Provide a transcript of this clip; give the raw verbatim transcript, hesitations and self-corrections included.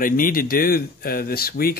I need to do uh, this week.